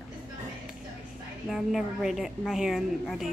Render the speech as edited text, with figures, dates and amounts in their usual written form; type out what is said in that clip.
I've never braided my hair in a day.